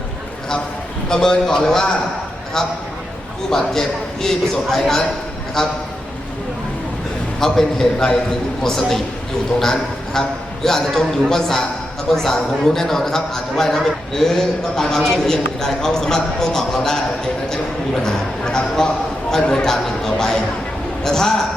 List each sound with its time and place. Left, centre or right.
1.1 s a man's voice: centre
7.3 s a man's voice: centre
8.6 s a man's voice: centre
10.2 s a man's voice: centre
18.0 s a man's voice: centre